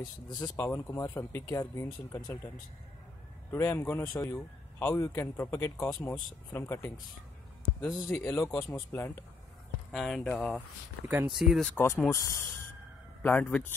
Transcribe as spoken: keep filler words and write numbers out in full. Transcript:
This is Pavan Kumar from P K R Greens and Consultants. Today I am going to show you how you can propagate cosmos from cuttings. This is the yellow cosmos plant, and uh, you can see this cosmos plant which